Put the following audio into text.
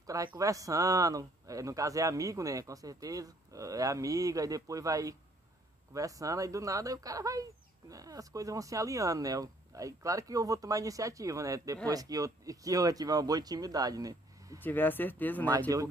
O cara vai conversando, no caso é amigo, né? Com certeza, é amigo, aí depois vai conversando, aí do nada aí o cara vai, né, as coisas vão se alinhando, né? Aí claro que eu vou tomar iniciativa, né? Depois que eu tiver uma boa intimidade, né? Tiver a certeza, né? Mas tipo,